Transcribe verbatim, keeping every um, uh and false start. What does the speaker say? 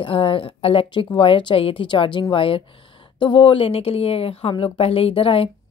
Electric wire चाहिए थी, charging wire, तो वो लेने के लिए हम लोग पहले इधर आए।